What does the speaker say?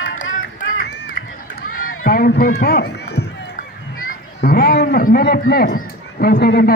Time for 4. 1 minute left for second.